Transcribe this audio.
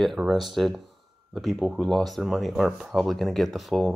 Get arrested. The people who lost their money aren't probably going to get the full